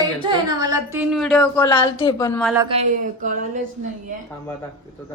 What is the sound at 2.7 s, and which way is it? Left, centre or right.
A woman's voice, right.